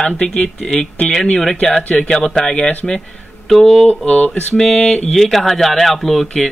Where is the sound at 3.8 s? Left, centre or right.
Left.